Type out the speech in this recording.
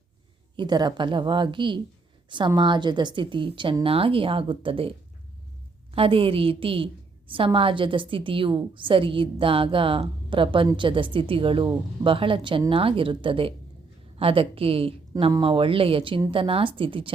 ಇದರ ಫಲವಾಗಿ ಸಮಾಜದ ಸ್ಥಿತಿ ಚೆನ್ನಾಗಿ ಆಗುತ್ತದೆ. ಅದೇ ರೀತಿ ಸಮಾಜದ ಸ್ಥಿತಿಯು ಸರಿಯಿದ್ದಾಗ ಪ್ರಪಂಚದ ಸ್ಥಿತಿಗಳು ಬಹಳ ಚೆನ್ನಾಗಿರುತ್ತದೆ. ಅದಕ್ಕೆ ನಮ್ಮ ಒಳ್ಳೆಯ ಚಿಂತನಾ ಸ್ಥಿತಿ.